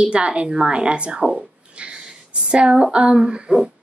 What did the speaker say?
Keep that in mind as a whole. So.